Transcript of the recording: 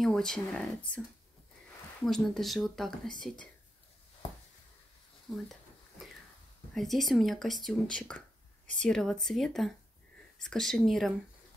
Мне очень нравится. Можно даже вот так носить. Вот. А здесь у меня костюмчик серого цвета с кашемиром.